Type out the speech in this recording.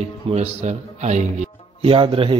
मुयस्सर आएंगे। याद रहे।